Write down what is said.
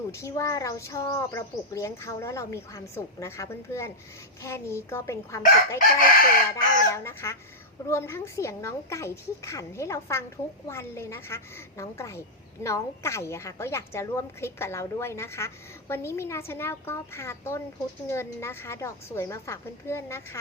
อยู่ที่ว่าเราชอบเราปลูกเลี้ยงเขาแล้วเรามีความสุขนะคะเพื่อนๆ แค่นี้ก็เป็นความสุขใกล้ๆตัวได้แล้วนะคะ รวมทั้งเสียงน้องไก่ที่ขันให้เราฟังทุกวันเลยนะคะ น้องไก่อะค่ะ ก็อยากจะร่วมคลิปกับเราด้วยนะคะ วันนี้มีนาชาแนลก็พาต้นพุดเงินนะคะ ดอกสวยมาฝากเพื่อนๆนะคะ